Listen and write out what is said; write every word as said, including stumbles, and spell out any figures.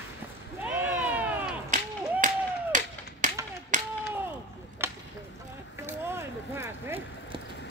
Yeah! Woo! What a goal! That's the one. The pass, eh?